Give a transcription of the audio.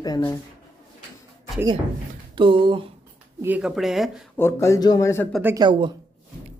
पहना है, ठीक है। तो ये कपड़े हैं। और कल जो हमारे साथ पता क्या हुआ?